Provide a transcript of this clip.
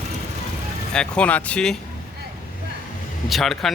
এখন আছি ঝাড়খণ্ড।